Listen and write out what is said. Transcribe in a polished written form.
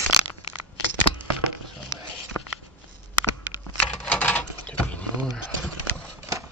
So, could be any more.